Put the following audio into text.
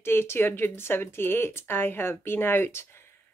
Day 278, I have been out.